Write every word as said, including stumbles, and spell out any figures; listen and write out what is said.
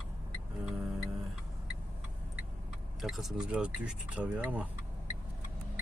Ee, yakıtımız biraz düştü tabii ama.